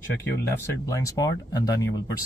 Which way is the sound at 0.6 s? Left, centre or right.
Centre.